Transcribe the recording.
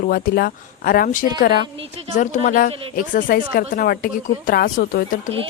सुरुवातीला आरामशीर करा. जर तुम्हाला एक्सरसाइज करताना वाटतं की खूप त्रास होतोय, तर तुम्ही